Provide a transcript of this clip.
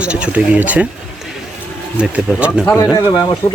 ছুটে গিয়েছে, দেখতে পাচ্ছেন আপনারা।